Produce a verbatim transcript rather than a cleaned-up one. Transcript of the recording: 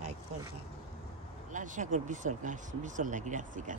Like করবা। লাল শাকর বিচর গাছ, বিচর লাগি রাখছি গাছ।